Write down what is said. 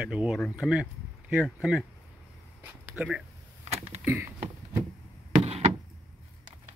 At the water. Come here. Here, come here. Come here.